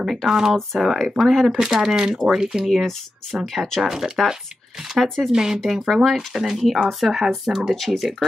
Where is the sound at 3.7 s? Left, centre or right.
Centre.